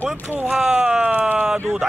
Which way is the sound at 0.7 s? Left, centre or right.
Centre.